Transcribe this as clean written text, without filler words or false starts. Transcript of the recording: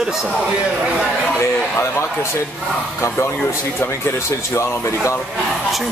Citizen. Además que ser campeón UFC, también quiere ser ciudadano americano. Sí.